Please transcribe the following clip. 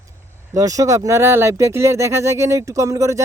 দর্শক, আপনারা লাইভটা ক্লিয়ার দেখা যায় কিনা একটু কমেন্ট করে।